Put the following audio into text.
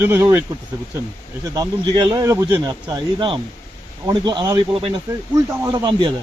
জন্য সবাই ওয়েট করতেছে, বুঝছেন? এসে দাম দুম জিগাইলো, এরা বুঝে না, আচ্ছা এই দাম, অনেকগুলো আনাড়ি পোলাপাইন আছে, উল্টা পাল্টা দাম দিয়ে দেয়।